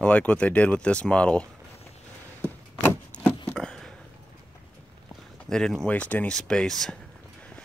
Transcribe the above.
I like what they did with this model. They didn't waste any space.